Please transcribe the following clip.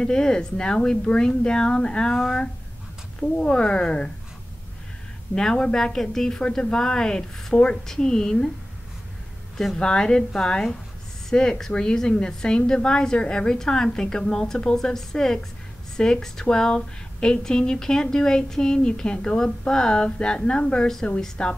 It is. Now we bring down our 4. Now we're back at D for divide. 14 divided by 6. We're using the same divisor every time. Think of multiples of 6. 6, 12, 18. You can't do 18. You can't go above that number, so we stop.